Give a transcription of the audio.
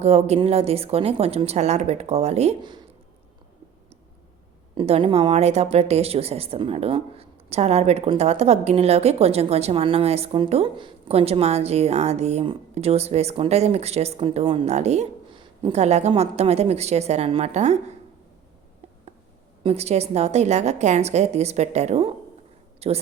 ఒక గిన్నెలో తీసుకొని కొంచెం చల్లార పెట్టుకోవాలి. దాన్ని మా వాడైతే అప్పుడే టేస్ట్ చూసేస్తున్నాడు. చల్లార పెట్టుకున్న తర్వాత ఒక గిన్నెలోకి కొంచెం కొంచెం అన్నం వేసుకుంటూ కొంచెం అది జ్యూస్ వేసుకుంటూ అయితే మిక్స్ చేసుకుంటూ ఉండాలి. ఇంకా అలాగా మొత్తం అయితే మిక్స్ చేశారనమాట. మిక్స్ చేసిన తర్వాత ఇలాగ క్యాన్స్కి అయితే తీసి పెట్టారు.